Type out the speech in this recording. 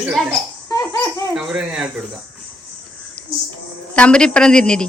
തമ്പുരു ഇപ്പുറം തിരിഞ്ഞിരി.